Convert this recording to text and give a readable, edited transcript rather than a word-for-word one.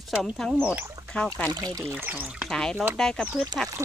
ผสมทั้งหมดเข้ากันให้ดีค่ะ ใช้รดได้กับพืชผักทุก